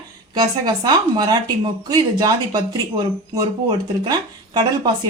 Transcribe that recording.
கசகசா, மராட்டி மொக்கு, இது ஜாதி பத்திரி ஒரு பூ எடுத்துருக்கிறேன். கடல் பாசி.